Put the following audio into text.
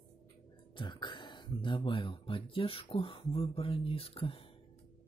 Так, добавил поддержку выбора диска.